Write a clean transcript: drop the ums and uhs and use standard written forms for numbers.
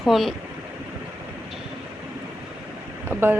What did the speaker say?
এখন আবার।